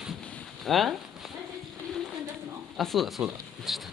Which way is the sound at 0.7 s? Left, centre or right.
Centre.